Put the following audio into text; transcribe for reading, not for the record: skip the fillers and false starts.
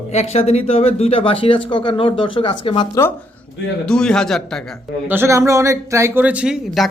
একসাথে নিতে হবে দুইটা বাসিরাজ ককা নর দর্শক, আজকে মাত্র 2000 টাকা। দর্শক আমরা অনেক ট্রাই করেছি।